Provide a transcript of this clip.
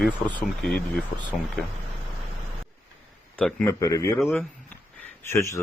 Дві форсунки і дві форсунки. Так, ми перевірили. Що